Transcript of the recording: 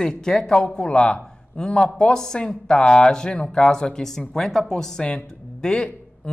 Você quer calcular uma porcentagem, no caso aqui 50% de